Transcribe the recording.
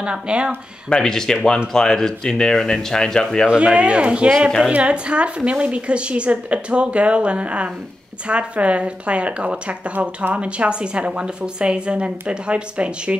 Up now. Maybe just get one player in there and then change up the other. Maybe over the course of the game. But you know, it's hard for Millie because she's a tall girl, and it's hard for her to play out at goal attack the whole time. And Chelsea's had a wonderful season, but Hope's been shooting.